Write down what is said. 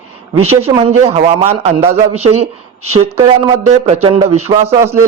विशेष म्हणजे हवामान अंदाजाविषयी शेतकऱ्यांमध्ये प्रचंड विश्वास असलेल्या.